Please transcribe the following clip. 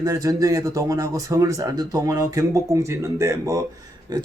옛날에 전쟁에도 동원하고 성을 쌓는 데도 동원하고 경복궁 짓는데 뭐.